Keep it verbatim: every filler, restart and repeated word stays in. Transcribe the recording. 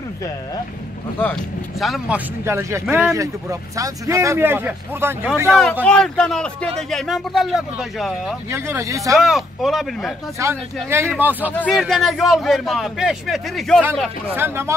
Qardaş, sənin maşının gələcək, girəcəkdir bura. Sənin üçün girməyəcək. Buradan girdi ya oradan. Oradan alıb gedəcək. Mən buradan elə qurdacağam. Niyə görəcəksən? Yox, ola bilməz. Sən eyni mal satırsan. Bir dənə yol vermə, beş metrlik yol bıraxmıram. Sən nə mal